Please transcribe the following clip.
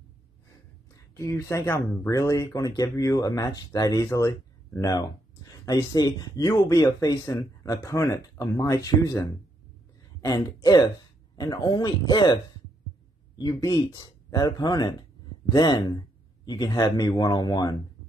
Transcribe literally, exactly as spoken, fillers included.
Do you think I'm really gonna give you a match that easily? No. Now you see, you will be facing an opponent of my choosing. And if, and only if, you beat that opponent, then you can have me one-on-one.